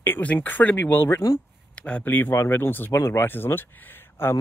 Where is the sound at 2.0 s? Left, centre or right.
Left.